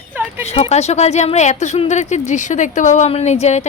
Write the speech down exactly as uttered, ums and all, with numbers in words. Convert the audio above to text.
সকাল সকাল যে আমরা এত সুন্দর একটি দৃশ্য দেখতে পাবো, আমরা নিজেরাই।